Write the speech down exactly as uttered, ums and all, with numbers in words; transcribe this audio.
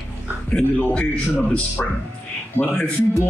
In the location of the spring. But if you go